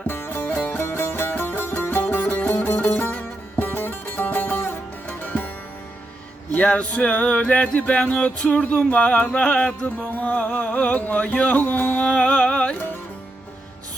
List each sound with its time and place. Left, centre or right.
0.1 s music: left
3.1 s music: left
3.8 s music: left
5.0 s music: left
6.7 s music: left
12.0 s music: centre